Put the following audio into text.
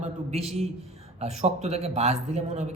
একটু বেশি শক্ত থাকে, বাজ দিলে মনে হবে।